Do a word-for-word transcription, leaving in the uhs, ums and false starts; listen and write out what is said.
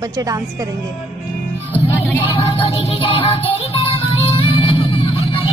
बच्चे डांस करेंगे।